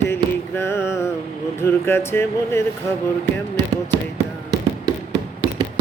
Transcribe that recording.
Telegram, বন্ধুর কাছে মনের খবর কেমনে পৌঁছাইতাম।